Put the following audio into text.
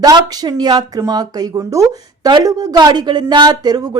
ದಾಕ್ಷಿಣ್ಯ ಕ್ರಮ ಕೈಗೊಂಡು ತಳ್ಳುವ ಗಾಡಿಗಳನ್ನ ತೆರವುಗೊಳಿಸಿ.